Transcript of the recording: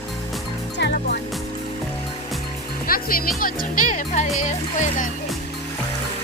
చాలా బాగుంది. నాకు స్విమ్మింగ్ వచ్చుంటే పోయేదాన్ని.